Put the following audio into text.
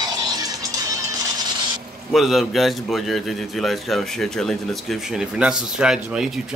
What is up, guys? Your boy Jerry333. Like, subscribe, and share. Check links in the description. If you're not subscribed to my YouTube channel,